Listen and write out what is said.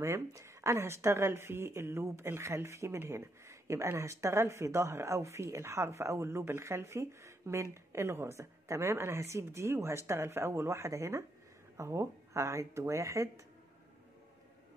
تمام. أنا هشتغل في اللوب الخلفي من هنا، يبقى أنا هشتغل في ظهر أو في الحرف أو اللوب الخلفي من الغرزة. تمام. أنا هسيب دي وهشتغل في أول واحدة هنا اهو، هعد 1.